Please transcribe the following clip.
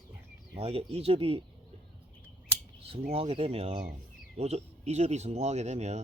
만약에 이 접이 성공하게 되면, 이 접이 성공하게 되면.